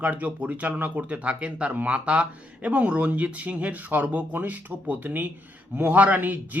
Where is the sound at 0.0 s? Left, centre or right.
Right.